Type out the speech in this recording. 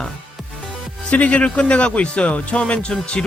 시리즈를 끝내가고 있어요. 처음엔 좀